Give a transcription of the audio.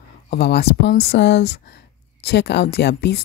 Of our sponsors. Check out their business.